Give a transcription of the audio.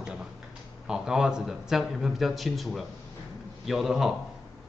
的嘛，好，高画质的，这样有没有比较清楚了？有的哈。